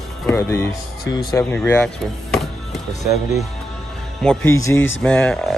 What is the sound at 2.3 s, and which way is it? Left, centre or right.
Music, centre.